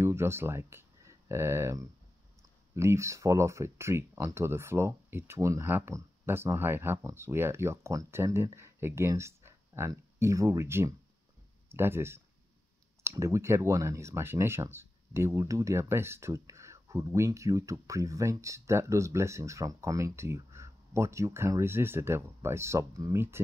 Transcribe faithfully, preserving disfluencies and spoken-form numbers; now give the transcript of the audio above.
You just like um, leaves fall off a tree onto the floor. It won't happen. That's not how it happens. We are you are contending against an evil regime. That is the wicked one and his machinations. They will do their best to hoodwink you, to prevent that those blessings from coming to you. But you can resist the devil by submitting.